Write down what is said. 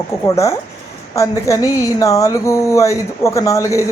మొక్క కూడా. అందుకని ఈ 4, 5 ఒక 4-5.